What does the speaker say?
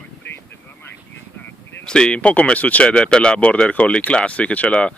Sì, un po' come succede per la Border Collie Classic, c'è la